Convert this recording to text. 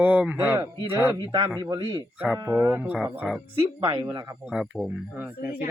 ม เด้อพี่เด้อ พี่ตั้ม พี่บอลลี่ ครับผม สาธุ ครับ ครับ 10 ใบหมดแล้วครับผม ครับผม เออ จังสิไ